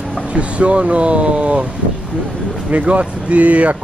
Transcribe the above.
Ci sono negozi di